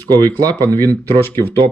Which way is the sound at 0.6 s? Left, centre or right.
Right.